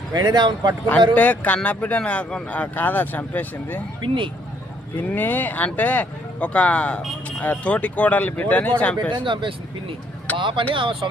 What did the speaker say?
వెంటనే ఆమెను పట్టుకున్నారు. అంటే కన్న బిడ్డను కాకుండా కాదా చంపేసింది? పిన్ని. పిన్ని అంటే ఒక తోటి కోడలి బిడ్డని చంపేసింది. పిన్ని పాపని ఆమె.